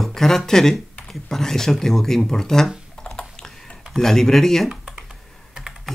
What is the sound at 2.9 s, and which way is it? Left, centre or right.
Typing, centre.